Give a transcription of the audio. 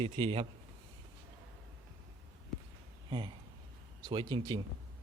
ทีครับ แหม่ สวยจริง ๆ